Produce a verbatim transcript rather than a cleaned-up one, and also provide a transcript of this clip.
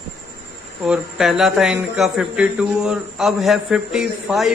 और पहला था इनका बावन और अब है पचपन।